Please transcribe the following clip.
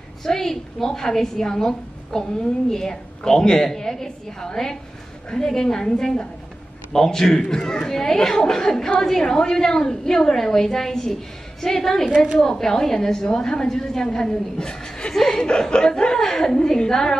所以我拍嘅時候，我講嘢講嘢嘅時候咧，佢哋嘅眼睛就係咁。望住。對，因為我們很靠近，然後就這樣六個人圍在一起，所以當你在做表演的時候，他們就是這樣看着你的，所以我真的很緊張。然